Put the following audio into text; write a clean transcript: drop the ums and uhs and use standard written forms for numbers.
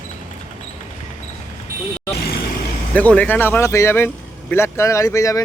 দেখুন, এখানে আপনারা পেয়ে যাবেন ব্ল্যাক কালার গাড়ি পেয়ে যাবেন।